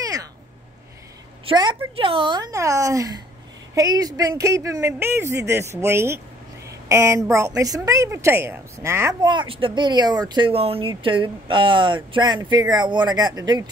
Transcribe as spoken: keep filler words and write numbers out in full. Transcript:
Now, Trapper John, uh, he's been keeping me busy this week and brought me some beaver tails. Now, I've watched a video or two on YouTube uh, trying to figure out what I got to do.